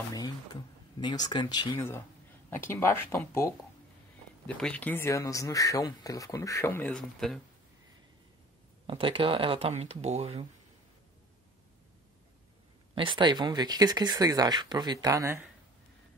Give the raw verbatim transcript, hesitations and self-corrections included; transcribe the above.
Nem os cantinhos, ó. Aqui embaixo tá um pouco. Depois de quinze anos no chão, que ela ficou no chão mesmo, entendeu? Até que ela, ela tá muito boa, viu? Mas tá aí, vamos ver. O que, que, que vocês acham? Aproveitar, né?